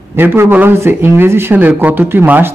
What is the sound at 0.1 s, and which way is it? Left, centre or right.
A man's voice, right.